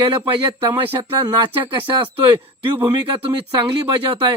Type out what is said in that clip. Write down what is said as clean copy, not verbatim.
केलं पाहिजे. तमाशातला नाचा कसा असतोय ती भूमिका तुम्ही चांगली बजावताय.